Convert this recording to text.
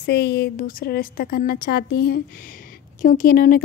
से ये दूसरा रिश्ता करना चाहती हैं, क्योंकि इन्होंने।